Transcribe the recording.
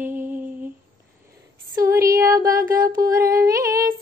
सूर्य बघ पूर्वे.